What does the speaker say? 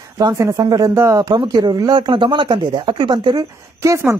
ರಾಮಸೇನೆ ಸಂಘಟನೆದ ಪ್ರಮುಖರು ಇಲ್ಲ ಅಕ್ಕನ ಗಮನ ಕಂದಿದೆ. ಅಕ್ಲ್ ಪಂತೇರು ಕೇಸ್.